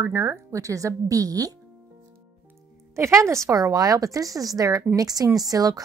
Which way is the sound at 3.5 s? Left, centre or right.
Right.